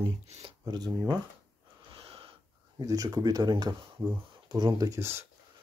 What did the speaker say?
Bardzo miła. Widać, że kobieta ręka, bo porządek jest.